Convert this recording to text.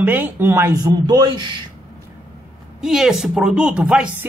1 mais 1, 2. E esse produto vai ser